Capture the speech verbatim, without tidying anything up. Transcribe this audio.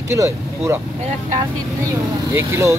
Kilo है पूरा, मेरा ख्याल से इतना ही होगा। एक किलो।